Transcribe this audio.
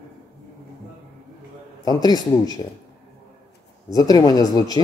Там три случая. Затримання злочинця.